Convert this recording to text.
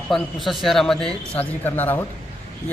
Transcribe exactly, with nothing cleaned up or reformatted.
आपण पुसद शहरामध्ये साजरी करणार आहोत.